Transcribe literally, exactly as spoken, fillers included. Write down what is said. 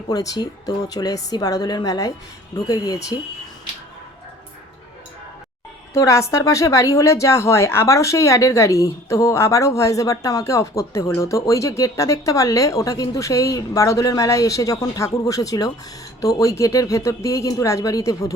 পড়েছি। তো চলে এসেছি বারোদোলের মেলায়, ঢুকে গিয়েছি। তো রাস্তার পাশে বাড়ি হলে যা হয়, আবারও সেই অ্যাডের গাড়ি, তো আবারও ভয়েস ওভারটা আমাকে অফ করতে হলো। তো ওই যে গেটটা দেখতে পারলে, ওটা কিন্তু সেই বারোদোলের মেলায় এসে যখন ঠাকুর বসেছিল, তো ওই গেটের ভেতর দিয়েই কিন্তু রাজবাড়িতে।